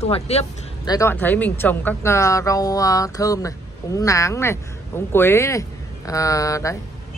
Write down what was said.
Thu hoạch tiếp. Đây các bạn thấy mình trồng các rau thơm này, húng náng này, húng quế này, đấy.